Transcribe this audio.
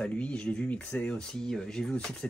Lui, je l'ai vu mixer aussi, j'ai vu aussi le